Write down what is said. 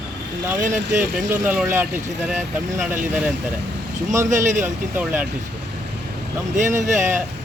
ನಾವೇನಂತೀವಿ, ಬೆಂಗಳೂರಿನಲ್ಲಿ ಒಳ್ಳೆ ಆರ್ಟಿಸ್ಟ್ ಇದ್ದಾರೆ, ತಮಿಳ್ನಾಡಲ್ಲಿ ಇದ್ದಾರೆ ಅಂತಾರೆ. ಶಿವಮೊಗ್ಗದಲ್ಲಿ ಇದೀವಿ, ಅದಕ್ಕಿಂತ ಒಳ್ಳೆ ಆರ್ಟಿಸ್ಟು. ನಮ್ದೇನಂದರೆ.